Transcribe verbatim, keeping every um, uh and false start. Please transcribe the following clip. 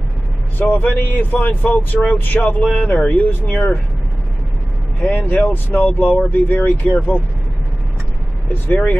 So if any of you fine folks are out shoveling or using your handheld snowblower, be very careful. It's very